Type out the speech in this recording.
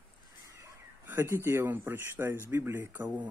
Хотите, я вам прочитаю из Библии, кого